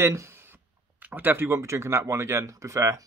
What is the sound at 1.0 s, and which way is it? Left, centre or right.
Speech, right.